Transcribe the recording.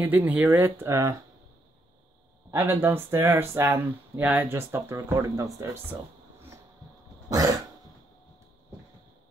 You didn't hear it. I went downstairs and yeah, I just stopped the recording downstairs, so.